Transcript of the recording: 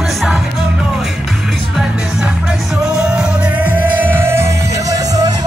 Estate con noi, risplende sempre il sole.